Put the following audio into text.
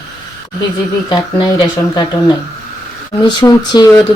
BJP card নাই, ration কার্ডও নাই। আমি শুনছি।